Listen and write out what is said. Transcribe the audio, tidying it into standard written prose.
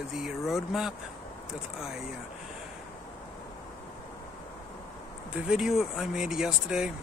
The roadmap that the video I made yesterday.